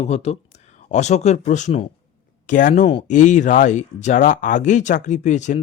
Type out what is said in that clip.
হতো। অশোকের প্রশ্ন, কেন এই রায় যারা আগেই চাকরি পেয়েছেন?